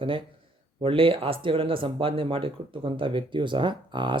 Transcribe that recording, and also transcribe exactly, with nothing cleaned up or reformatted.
ಒಳ್ಳೆಯ ಆಸ್ತಿಗಳನ್ನು ಸಂಪಾದನೆ ಮಾಡಿಕೊಡ್ತಕ್ಕಂಥ ವ್ಯಕ್ತಿಯು ಸಹ ಆ.